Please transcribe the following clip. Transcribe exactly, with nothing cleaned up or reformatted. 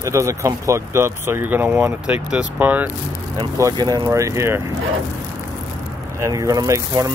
It doesn't come plugged up, so you're gonna wanna take this part and plug it in right here. And you're gonna make wanna